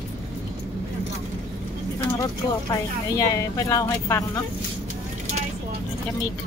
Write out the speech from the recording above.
นั่งรถทัวร์ไปเดี๋ยวยายไปเล่าให้ฟังเนาะ จะมี